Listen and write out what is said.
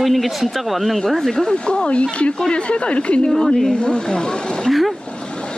보이는 게 진짜가 맞는 거야 지금? 그러니까 이 길거리에 새가 이렇게 있는 게 맞는 거야?